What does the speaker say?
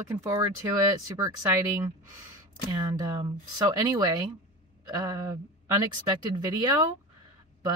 Looking forward to it. Super exciting. And so anyway, unexpected video, but.